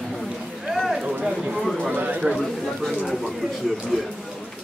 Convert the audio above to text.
Kɛ wɔbakpe shi yɛ biɛ.